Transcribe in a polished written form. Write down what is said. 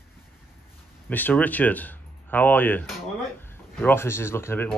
Mr. Richard, how are you? All right, mate. Your office is looking a bit more